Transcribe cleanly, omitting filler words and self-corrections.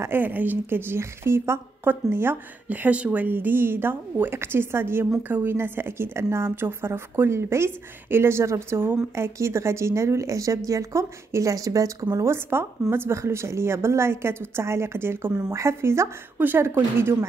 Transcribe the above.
العجين كتجي خفيفة قطنيه، الحشوه لذيذة واقتصادية، مكوناتها أكيد انها متوفرة في كل بيت. الا جربتوهم أكيد غادي ينالوا الإعجاب ديالكم. الا عجباتكم الوصفة ما تبخلوش عليا باللايكات والتعاليق ديالكم المحفزه، وشاركوا الفيديو مع.